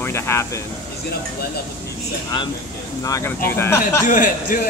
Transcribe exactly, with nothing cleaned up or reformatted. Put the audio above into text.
Going to happen. He's gonna blend up the pizza. I'm not gonna do that. Do it, do it.